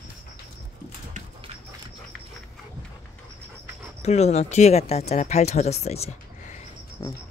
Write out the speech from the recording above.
블루 너 뒤에 갔다 왔잖아. 발 젖었어 이제. 응.